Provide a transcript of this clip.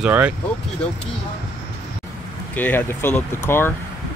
All right. Okie dokie. Okay, had to fill up the car.